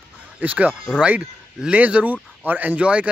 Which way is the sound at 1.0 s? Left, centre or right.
Centre.